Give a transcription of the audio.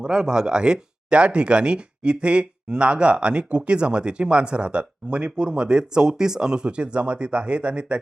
डोंगराळ भाग आहे त्या ठिकाणी इथे नागा आणि कुकी जमातीची माणसं राहतात. मणिपूरमध्ये 34 अनुसूचित जमातीत आहेत आणि.